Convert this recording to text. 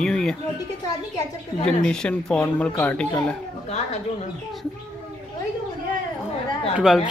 हुई है। रोटी के साथ नहीं, केचप के। जनरेशन फॉर्मल का आर्टिकल है। 12।